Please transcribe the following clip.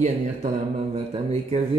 Ilyen értelemben vett emlékezés.